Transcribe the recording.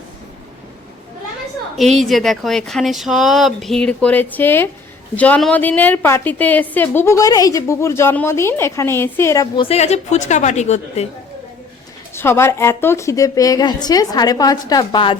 এই যে দেখো এখানে সব ভিড় করেছে জন্মদিনের পার্টিতে এসে। বুবু কইরে, এই যে বুবুর জন্মদিন, এখানে এসে এরা বসে গেছে ফুচকা পার্টি করতে। সবার এত খিদে পেয়ে গেছে, 5:30 বাজ।